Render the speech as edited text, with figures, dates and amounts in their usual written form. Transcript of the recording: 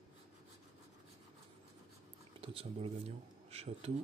Peut-être symbole gagnant. Château.